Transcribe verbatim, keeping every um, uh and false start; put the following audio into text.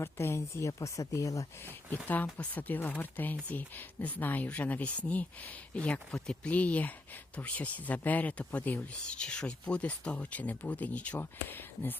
Гортензії я посадила, і там посадила гортензії. Не знаю, вже навесні, як потепліє, то щось забере, то подивлюсь, чи щось буде з того, чи не буде, нічого не знаю.